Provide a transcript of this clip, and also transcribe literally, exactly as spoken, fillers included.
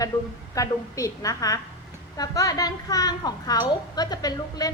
ระดุมกระดุมปิดนะคะ แล้วก็ด้านข้างของเขาก็จะเป็นลูกเล่น